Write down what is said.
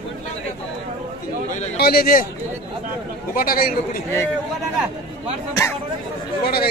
आले ते. उभा टाका इकडे पुढे. उभा टाका.